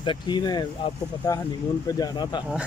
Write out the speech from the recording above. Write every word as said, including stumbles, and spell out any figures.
Ducky ने आपको पता हनीमून पे जाना था।